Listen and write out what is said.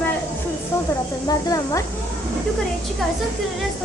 Şu sol tarafta merdiven var. Yukarıya çıkarsak.